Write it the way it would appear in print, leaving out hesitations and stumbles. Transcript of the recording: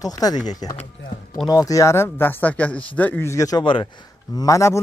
To'xtadik aka. 16,5 dastavkasi ichida uyingizgacha olib boradi. Mana bu.